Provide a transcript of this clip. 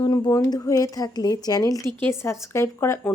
নতুন বন্ধু হয়ে থাকলে চ্যানেলটিকে সাবস্ক্রাইব করার।